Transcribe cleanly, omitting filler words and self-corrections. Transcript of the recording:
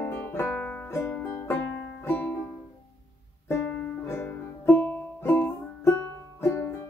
(no speech)